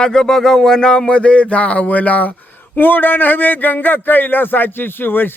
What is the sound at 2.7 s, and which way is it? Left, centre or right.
A man's voice, left.